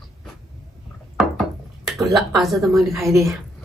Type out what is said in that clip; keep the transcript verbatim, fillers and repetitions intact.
ल आज त मैले खाइदिएँ।